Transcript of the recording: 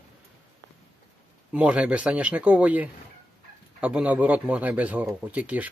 Можна і без соняшникової, або наоборот, можна і без гороху. Тільки ж.